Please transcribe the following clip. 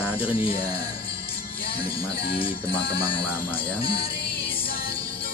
Hadir ini ya, menikmati tembang-tembang lama ya.